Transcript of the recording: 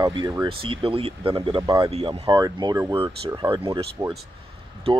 That'll be the rear seat delete. Then I'm gonna buy the Hard Motorworks or Hard Motorsports door.